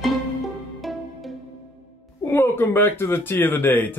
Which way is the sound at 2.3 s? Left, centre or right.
Left.